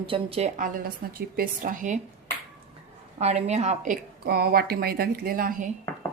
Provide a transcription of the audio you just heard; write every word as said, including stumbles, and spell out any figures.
चमचे आलं लसणाची पेस्ट आहे आणि मी हा एक वाटी मैदा घेतलेला आहे.